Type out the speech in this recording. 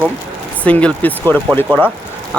Single piece করে পলি করা।